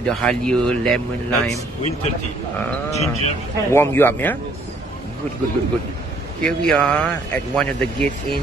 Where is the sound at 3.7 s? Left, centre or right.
Centre.